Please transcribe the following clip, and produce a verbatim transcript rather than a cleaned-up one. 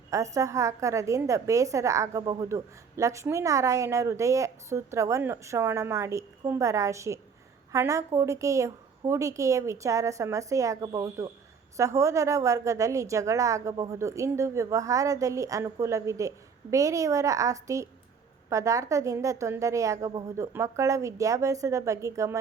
ಅಸಹಕಾರದಿಂದ ಬೇಸರ ಆಗಬಹುದು. ಲಕ್ಷ್ಮೀನಾರಾಯಣ ಹೃದಯ ಸ್ತೋತ್ರವನ್ನು ಶ್ರವಣ ಮಾಡಿ. ಕುಂಭರಾಶಿ. ಹಣ ಹೂಡಿಕೆಯ ವಿಚಾರ ಸಮಸ್ಯೆಯಾಗಬಹುದು. ಸಹೋದರ ವರ್ಗದಲ್ಲಿ ಜಗಳ ಆಗಬಹುದು. ಇಂದು ವ್ಯವಹಾರದಲ್ಲಿ ಅನುಕೂಲವಿದೆ. ಬೇರೆಯವರ ಆಸ್ತಿ ಪದಾರ್ಥದಿಂದ ತೊಂದರೆಯಾಗಬಹುದು. ಮಕ್ಕಳ ವಿದ್ಯಾಭ್ಯಾಸದ ಬಗ್ಗೆ ಗಮನ.